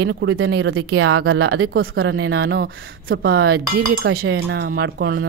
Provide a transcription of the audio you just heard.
ಏನು ಕುಡಿದೇ ಇರೋದಕ್ಕೆ ಆಗಲ್ಲ. ಅದಕ್ಕೋಸ್ಕರನೇ ನಾನು ಸ್ವಲ್ಪ ಜೀರಿಗೆ ಕಷಾಯನ ಮಾಡ್ಕೊಂಡು.